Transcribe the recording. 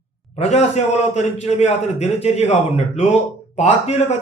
ప్రజాసేవలో తరించడమే అతని దినచర్యగా ఉన్నట్లు, పార్టీలకు.